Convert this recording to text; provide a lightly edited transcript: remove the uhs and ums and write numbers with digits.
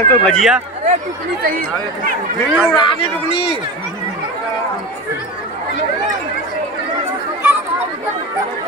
तो भजिया। टुकनी।